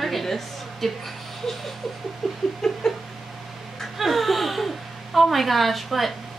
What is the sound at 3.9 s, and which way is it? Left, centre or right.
A woman's voice, centre.